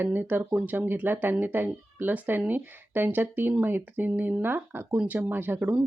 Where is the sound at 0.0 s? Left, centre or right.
Right.